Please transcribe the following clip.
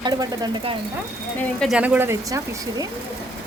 ఆడబడ్డ దొండకాయ అంట. నేను ఇంకా జన కూడా తెచ్చా ఫిష్ ఇది.